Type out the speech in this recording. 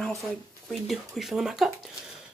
I don't feel like refilling my cup.